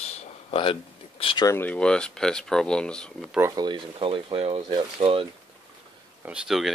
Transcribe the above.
I had extremely worse pest problems with broccolis and cauliflowers outside. I'm still getting